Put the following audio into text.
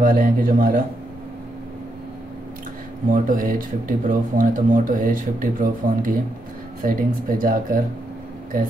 वाले हैं कि जो हमारा Moto Edge 50 Pro phone है, तो Moto Edge 50 Pro phone की सेटिंग्स पे जाकर कैसे।